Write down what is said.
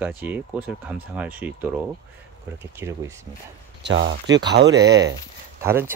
까지 꽃을 감상할 수 있도록 그렇게 기르고 있습니다. 자, 그리고 가을에 다른